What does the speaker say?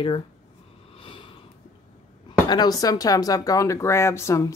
I know sometimes I've gone to grab some